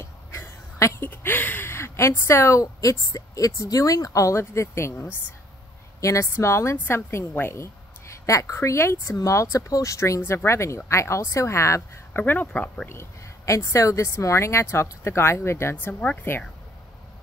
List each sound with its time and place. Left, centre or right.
0.0 s a sound: left
1.1 s a woman's voice: left
12.1 s speech: left
13.6 s a woman's voice: left
15.9 s speech: centre